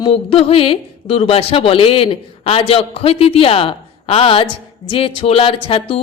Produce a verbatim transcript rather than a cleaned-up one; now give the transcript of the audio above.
মুগ্ধ হয়ে দুর্বাসা বলেন, আজ অক্ষয় তৃতীয়া, আজ যে ছোলার ছাতু।